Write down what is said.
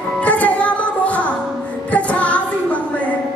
တစ်ချိန်ကမှမဟုတ်ဟာတခြားစီပါပဲ။